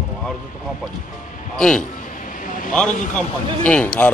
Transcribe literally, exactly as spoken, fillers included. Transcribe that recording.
アールズとカンパニー。うん。アールズカンパニー。うん。